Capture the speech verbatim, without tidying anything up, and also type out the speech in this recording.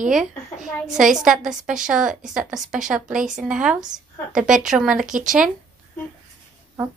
You? So is that the special is that the special place in the house? The bedroom and the kitchen?